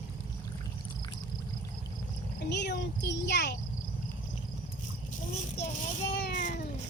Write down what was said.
อันนี้ลุงกินใหญ่ อันนี้เก่งให้ได้